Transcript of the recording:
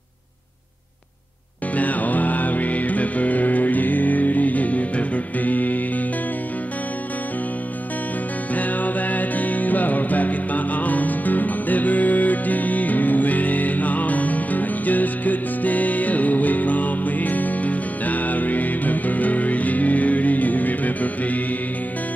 Now I remember you, do you remember me? Now that you are back in my arms, I'll never do you any harm. I just couldn't stay away from me. And I remember you, do you remember me?